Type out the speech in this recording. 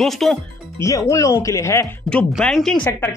दोस्तों ये उन लोगों के लिए है जो बैंकिंग सेक्टर।